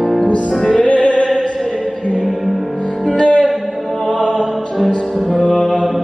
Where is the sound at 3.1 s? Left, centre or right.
Left.